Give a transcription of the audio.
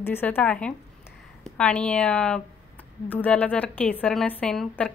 दिसत आहे. आणि दुधाला जर केसर नसेल तर.